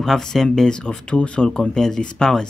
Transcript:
We have same base of 2, so we'll compare these powers.